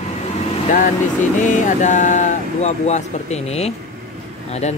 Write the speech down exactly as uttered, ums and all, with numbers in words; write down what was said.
Dan di sini ada dua buah seperti ini. Nah, dan